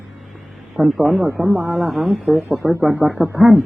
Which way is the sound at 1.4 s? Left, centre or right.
Right.